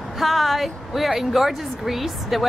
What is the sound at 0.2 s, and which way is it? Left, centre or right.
Speech, centre.